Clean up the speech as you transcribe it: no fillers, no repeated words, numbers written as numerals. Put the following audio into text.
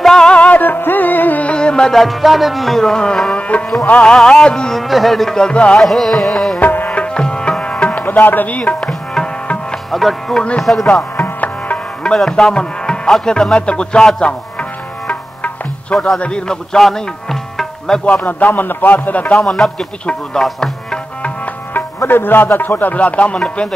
دار تھی، میݙا چن ویرݨ، اتوں آ ڳئی ویڑھ قضا ہے۔ وݙا آہدے ویر، اگر ٹر نہیں سڳدا، میݙا دامن آکھے تاں میں تیکوں چا چاواں۔ چھوٹا آہدے ویر، میکوں چا نہیں، میکوں اپݨا دامن نپا، تیݙا دامن نپ کے پچھوں ٹردا آساں۔ وݙے بھرا دا چھوٹا بھرا دامن نپیندے۔